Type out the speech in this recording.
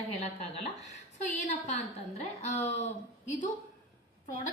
ಹೇಳೋಕ್ಕಾಗಲ್ಲ. ಸೊ ಏನಪ್ಪ ಅಂತಂದರೆ, ಇದು ಪ್ರಾಡಕ್ಟ್.